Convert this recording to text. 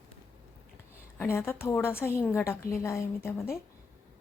आणि आता थोडासा हिंग टाकलेला आहे मी त्यामध्ये.